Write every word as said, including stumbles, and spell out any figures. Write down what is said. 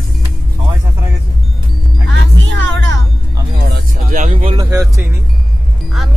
সবাই সাঁতরাগাছি। আমি হাওড়া। আমি হাওড়া। আচ্ছা, যে আমি বললো সে হচ্ছে ইনি। আমি।